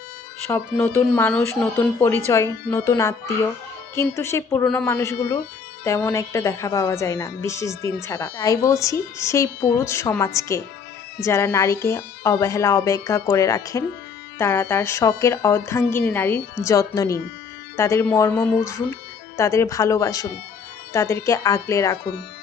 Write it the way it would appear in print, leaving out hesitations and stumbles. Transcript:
সব নতুন মানুষ, নতুন পরিচয়, নতুন আত্মীয়, কিন্তু সেই পুরনো মানুষগুলো তেমন একটা দেখা পাওয়া যায় না বিশেষ দিন ছাড়া। তাই বলছি, সেই পুরুষ সমাজকে যারা নারীকে অবহেলা অবজ্ঞা করে রাখেন, তারা তার শখের অর্ধাঙ্গিনী নারীর যত্ন নিন, তাদের মর্ম বুঝুন, তাদের ভালোবাসুন, তাদেরকে আগলে রাখুন।